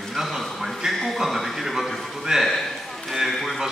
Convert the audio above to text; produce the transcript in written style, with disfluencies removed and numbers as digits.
皆さんと意見交換ができればということで、こういう場所。